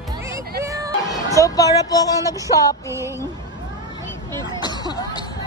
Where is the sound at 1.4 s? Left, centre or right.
Centre.